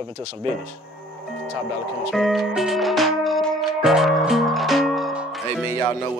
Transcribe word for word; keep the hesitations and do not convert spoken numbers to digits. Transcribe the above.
Into some business. Top dollar kennel. Hey man, y'all know.